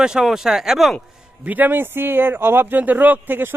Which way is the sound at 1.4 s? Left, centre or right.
Right.